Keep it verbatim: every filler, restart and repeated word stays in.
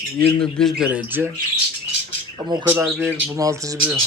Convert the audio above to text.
yirmi bir derece. Ama o kadar bir bunaltıcı bir